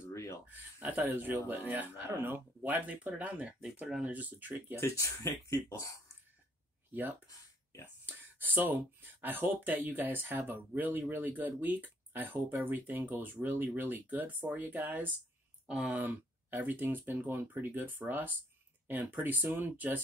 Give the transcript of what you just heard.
Real. I thought it was real, but yeah, I don't know. Why did they put it on there? They put it on there just to trick you. To trick people. Yep. Yes. So I hope that you guys have a really, really good week. I hope everything goes really, really good for you guys. Everything's been going pretty good for us. And pretty soon, Jesse